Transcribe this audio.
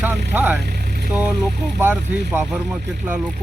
નુકસાન થાય તો લોકો બહારથી ભાભરમાં કેટલા લોકો.